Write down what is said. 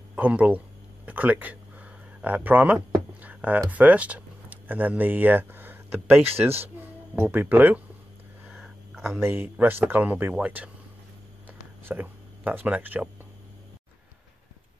Humbrol acrylic primer first, and then the bases will be blue and the rest of the column will be white. So that's my next job.